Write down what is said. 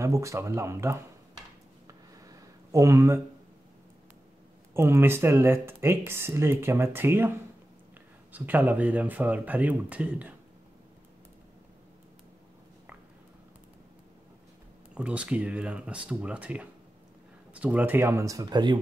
Här bokstaven lambda. Om istället x är lika med t så kallar vi den för periodtid. Och då skriver vi den med stora T. Stora T används för period.